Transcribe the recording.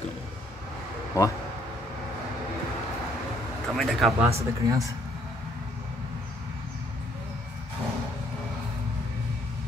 Ó. Tamanho da cabaça da criança.